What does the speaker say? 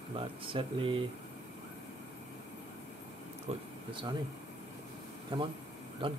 But sadly, oh, it's running. Come on, don't.